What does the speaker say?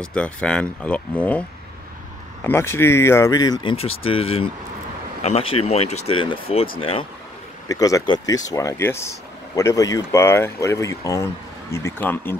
Mazda fan a lot more. I'm actually really interested in, I'm actually more interested in the Fords now because I got this one, I guess. Whatever you buy, whatever you own, you become